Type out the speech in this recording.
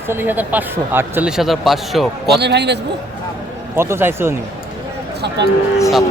48,500। 48,500। কত ভেঙে বেচবো? কত চাইছে উনি? 56।